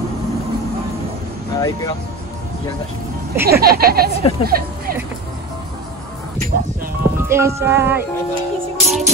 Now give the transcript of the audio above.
あ、行くよ。行きなさい。いってらっしゃい。